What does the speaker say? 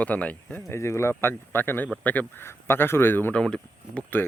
কথা নাই। হ্যাঁ, এই যেগুলা পাকে নাই, বাট পাকা শুরু হয়ে যাবে, মোটামুটি পুক্ত হয়ে।